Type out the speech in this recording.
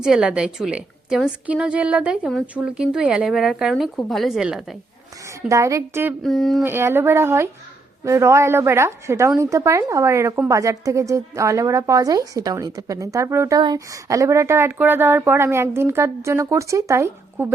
জেল্লা দেয় চুলে, যেমন স্কিনও জেল্লা দেয়, তেমন চুল কিন্তু এই অ্যালোভেরার কারণে খুব ভালো জেল্লা দেয়। ডাইরেক্ট যে অ্যালোভেরা হয়, র অ্যালোভেরা, সেটাও নিতে পারেন, আবার এরকম বাজার থেকে যে অ্যালোভেরা পাওয়া যায় সেটাও নিতে পারেন। তারপরে ওটা অ্যালোভেরাটা অ্যাড করে দেওয়ার পর আমি একদিনকার জন্য করছি, তাই খুব।